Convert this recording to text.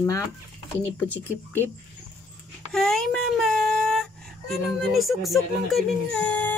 Ma'am, kini po si Kip Kip. Hi, Mama! Ano man isuksok man ka din ha?